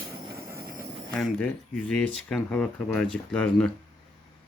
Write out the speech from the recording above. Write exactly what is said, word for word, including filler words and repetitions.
Hem de yüzeye çıkan hava kabarcıklarını.